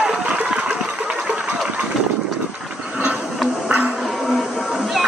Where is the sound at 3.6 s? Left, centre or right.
Right.